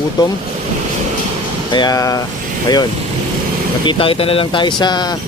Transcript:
Gutom. Kaya ayun. Nakita-kita na lang tayo sa